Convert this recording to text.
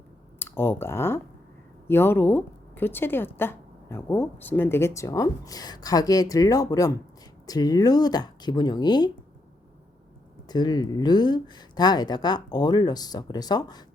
어가 여로 교체되었다 라고 쓰면 되겠죠. 가게에 들러보렴. 들르다 기본형이 들르다에다가 어를 넣었어. 그래서